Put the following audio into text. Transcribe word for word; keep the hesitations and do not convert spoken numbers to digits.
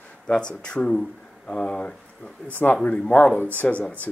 That's a true, uh, it's not really Marlowe that says that, it's